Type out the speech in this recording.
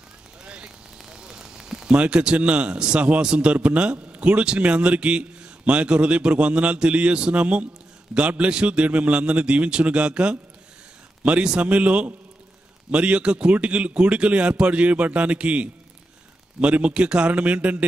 మా యొక్క చిన్న సహవాసం తరపున కూడొచ్చిన మీ అందరికీ మా యొక్క హృదయపూర్వక వందనాలు తెలియజేస్తున్నాము. God bless you. దేవుడు మిమ్మల్ని అందరినీ దీవించును గాక. మరి ఈ సమయంలో మరి యొక్క కూడికలు ఏర్పాటు చేయబడటానికి మరి ముఖ్య కారణం ఏంటంటే,